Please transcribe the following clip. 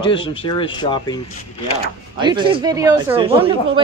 Do some serious shopping. Yeah. YouTube videos are a wonderful way.